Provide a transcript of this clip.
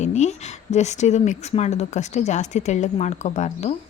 Just ಇದು mix ಮಾಡೋದಕ್ಕಷ್ಟೇ, ಜಾಸ್ತಿ ತೆಳ್ಳಗೆ ಮಾಡ್ಕೋಬಾರ್ದು.